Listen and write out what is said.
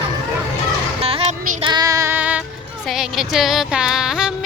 합니다. 생일 축하합니다.